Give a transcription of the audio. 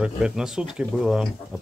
45 на сутки было.